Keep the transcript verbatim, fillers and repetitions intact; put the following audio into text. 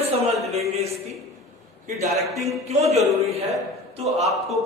समझ लेंगे इसकी कि डायरेक्टिंग क्यों जरूरी है, तो आपको।